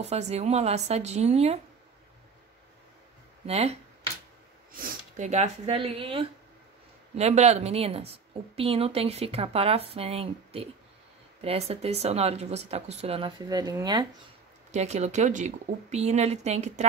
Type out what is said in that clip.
Vou fazer uma laçadinha, né? Pegar a fivelinha. Lembrando, meninas, o pino tem que ficar para frente. Presta atenção na hora de você tá costurando a fivelinha, que é aquilo que eu digo. O pino, ele tem que